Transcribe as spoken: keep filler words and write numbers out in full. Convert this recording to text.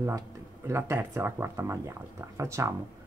la, la terza e la quarta maglia alta. Facciamo.